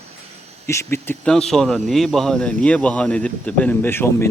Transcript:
İş bittikten sonra neyi bahane, niye bahane edip de benim 5-10 bin